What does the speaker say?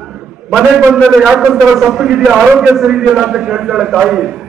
ಮನೆಗೆ ಬಂದ್ಮೇಲೆ ಯಾಕೊಂಥರ ಸಪ್ಪಗಿದೆಯಾ, ಆರೋಗ್ಯ ಸರಿ ಇದೆಯಲ್ಲ ಅಂತ ಕೇಳ್ತಾಳೆ ತಾಯಿ.